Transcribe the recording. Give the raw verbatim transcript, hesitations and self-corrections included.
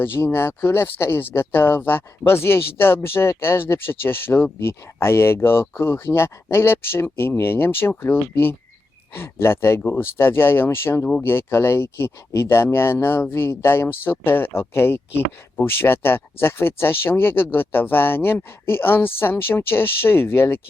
Rodzina królewska jest gotowa, bo zjeść dobrze każdy przecież lubi, a jego kuchnia najlepszym imieniem się chlubi. Dlatego ustawiają się długie kolejki i Damianowi dają super okejki. Pół świata zachwyca się jego gotowaniem i on sam się cieszy wielkim.